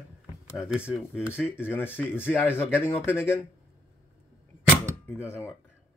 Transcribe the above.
Now this is, you see, it's gonna see, you see how it's getting open again? So it doesn't work.